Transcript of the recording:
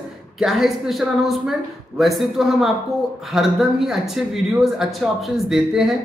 क्या है special announcement? वैसे तो हम आपको हरदम ही अच्छे वीडियोस, अच्छे ऑप्शंस देते हैं।